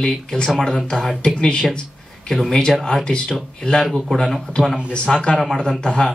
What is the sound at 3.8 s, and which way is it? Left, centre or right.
Speech, centre.